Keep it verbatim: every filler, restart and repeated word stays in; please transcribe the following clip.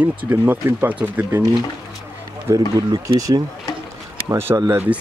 To the northern part of the Benin. Very good location. Mashallah, this.